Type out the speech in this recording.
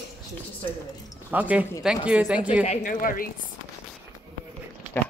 She was just over there. Okay, thank you, thank you. Okay, no worries. Dah.